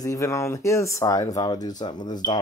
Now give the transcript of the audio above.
even on his side if I would do something with his daughter.